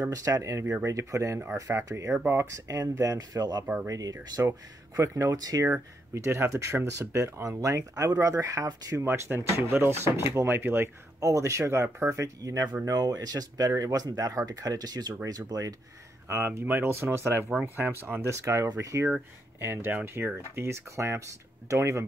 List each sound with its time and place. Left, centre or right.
0.1 s speech: right
3.8 s speech: right
4.5 s speech: right
7.4 s speech: right
8.9 s speech: right
11.1 s speech: right
15.2 s speech: right
16.3 s speech: right
19.6 s speech: right